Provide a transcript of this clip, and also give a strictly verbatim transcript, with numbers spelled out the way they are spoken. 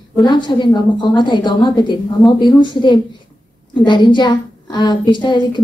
بلند شوین و مقاومت ادامه بدین. و ما بیرون شدیم. در اینجا بیشتر از اینکه.